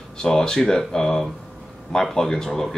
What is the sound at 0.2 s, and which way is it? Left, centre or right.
Speech, centre.